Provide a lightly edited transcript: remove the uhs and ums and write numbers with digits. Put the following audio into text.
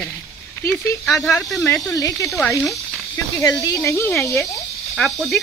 तो इसी आधार पे मैं तो लेके तो आई हूँ, क्योंकि हेल्दी नहीं है ये, आपको दिख।